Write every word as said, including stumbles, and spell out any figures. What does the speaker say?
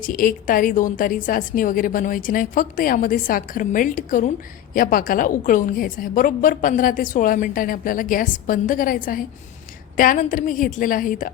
एक तारी, दोन तारी चाचणी वगैरे बनवायची नाही. फक्त यामध्ये साखर मेल्ट करून या पाकाला उकळवून घ्यायचं आहे. बरोबर पंधरा ते सोळा मिनिटांनी आपल्याला गॅस बंद करायचा आहे. त्यानंतर मी घेतलेलं आहे इथं.